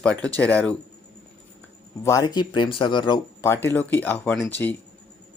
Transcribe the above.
పార్టీలో చేరారు. వారికి ప్రేమ్సాగర్ రావు పార్టీలోకి ఆహ్వానించి.